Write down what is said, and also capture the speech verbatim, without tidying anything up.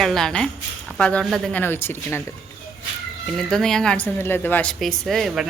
വെള്ളമാണ്. അപ്പോൾ അതുകൊണ്ട് അതിങ്ങനെ ഒഴിച്ചിരിക്കണത്. പിന്നെ ഇതൊന്നും ഞാൻ കാണിച്ചു തന്നില്ല. ഇത് വാഷ് ബേസ് ഇവിടെ.